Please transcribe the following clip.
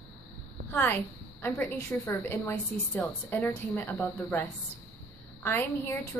Hi, I'm Brittany Schriefer of NYC Stilts, Entertainment Above the Rest. I'm here to